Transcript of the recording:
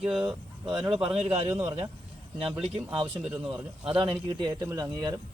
എന്നോട് പറഞ്ഞൊരു കാര്യമെന്ന് പറഞ്ഞാൽ ഞാൻ വിളിക്കും, ആവശ്യം വരുമെന്ന് പറഞ്ഞു. അതാണ് എനിക്ക് കിട്ടിയ ഏറ്റവും വലിയ അംഗീകാരം.